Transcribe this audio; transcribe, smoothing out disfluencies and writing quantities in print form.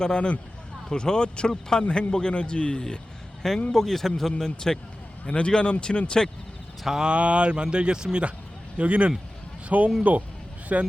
달하는 도서출판 행복에너지, 행복이 샘솟는 책, 에너지가 넘치는 책 잘 만들겠습니다. 여기는 송도.